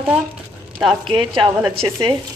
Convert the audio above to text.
था ताकि चावल अच्छे से।